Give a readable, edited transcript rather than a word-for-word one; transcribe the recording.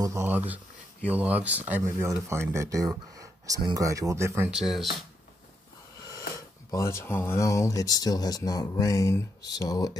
Geologs, I may be able to find that there are some gradual differences. But all in all, it still has not rained, so